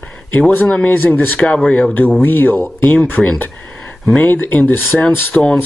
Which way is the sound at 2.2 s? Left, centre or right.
Left.